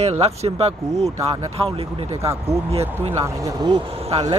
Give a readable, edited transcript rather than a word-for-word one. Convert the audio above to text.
လက်ဆင်ဘတ်ကိုဒါ2004ခုနှစ်တည်းကဂိုးမြဲသွင်းလာနိုင်ခဲ့သလိုဒါလက်